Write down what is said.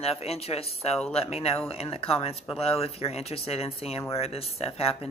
Enough interest, so let me know in the comments below if you're interested in seeing where this stuff happened.